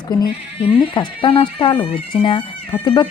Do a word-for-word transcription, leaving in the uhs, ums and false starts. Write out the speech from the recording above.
ఎన్ని కష్ట నష్టాలు వచ్చినా పతిభక్తి.